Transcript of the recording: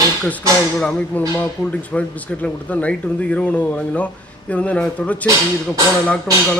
ஒர்க்கர்ஸ்க்குலாம் எங்களோட அமைப்பு மூலமாக cool drinks, white பிஸ்கெட்லாம் கொடுத்தோம். நைட்டு வந்து இரவு உணவு வழங்கினோம். இது வந்து நாங்கள் தொடர்ச்சியாக செஞ்சுருக்கோம். போன லாக்டவுன் கால.